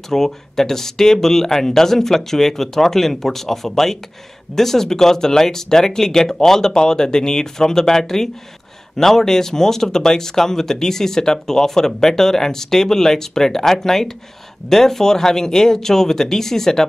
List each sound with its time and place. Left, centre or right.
0.1 s speech: centre